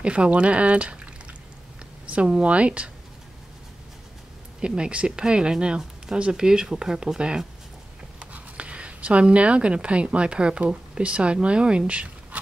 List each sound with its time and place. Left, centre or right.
0.0 s speech: right
2.0 s a sound: right
2.4 s speech: right
4.6 s speech: centre